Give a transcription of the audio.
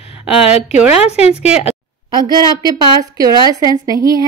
Kewra essence के। अगर आपके पास क्योड़ा एसेंस नहीं है।